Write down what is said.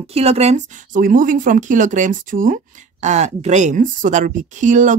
Kilograms. So we're moving from kilograms to grams. So that would be